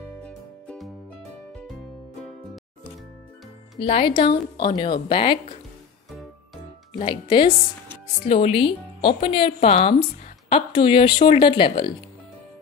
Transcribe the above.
Lie down on your back like this. Slowly open your palms up to your shoulder level.